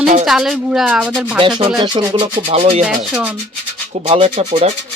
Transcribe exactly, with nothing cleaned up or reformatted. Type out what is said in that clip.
মানে চালের গুঁড়া আমাদের ভাষা চলে বেসন টেসন গুলো খুব ভালো ইয়ে হয়, বেসন। খুব ভালো একটা প্রোডাক্ট।